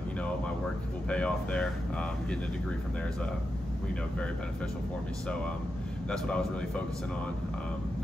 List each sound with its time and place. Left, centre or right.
1.0 s speech: centre
6.0 s speech: centre